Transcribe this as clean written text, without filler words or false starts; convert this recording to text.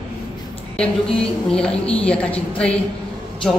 Yang jong ngi ngi la ïohi ïa ka jingtrei jong.